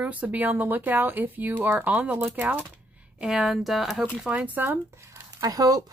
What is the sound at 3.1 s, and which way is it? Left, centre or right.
Speech, centre.